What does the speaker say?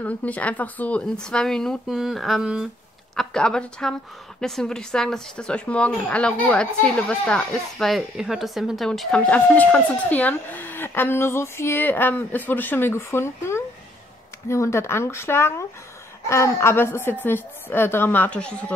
Und nicht einfach so in 2 Minuten abgearbeitet haben. Und deswegen würde ich sagen, dass ich das euch morgen in aller Ruhe erzähle, was da ist, weil ihr hört das ja im Hintergrund, ich kann mich einfach nicht konzentrieren. Nur so viel, es wurde Schimmel gefunden, der Hund hat angeschlagen, aber es ist jetzt nichts Dramatisches oder